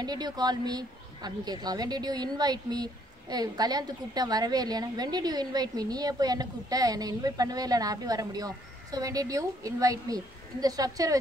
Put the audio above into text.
When did you call me அப்படின்னு கேட்கலாம். When did you invite me? கல்யாணத்துக்கு கூப்பிட்டேன், வரவே இல்லையா. When did you invite me? நீ எப்போ என்ன கூப்பிட்ட? என்னை இன்வைட் பண்ணவே இல்லை, நான் எப்படி வர முடியும்? So when did you invite me? இந்த ஸ்ட்ரக்சர்.